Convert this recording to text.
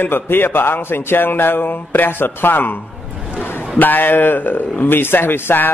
ពភាព្រះអង្គសញ្ជឹងនៅព្រះសទ្ធម្មដែលវិសេសវិសាល។